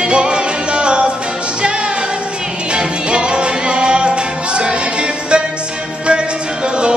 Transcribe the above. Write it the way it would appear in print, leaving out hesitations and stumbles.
One love, one heart. Say give thanks and praise to the Lord.